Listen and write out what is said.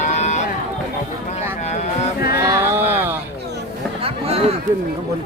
ขอบคุณมากครับ รุ่นขึ้นข้างบน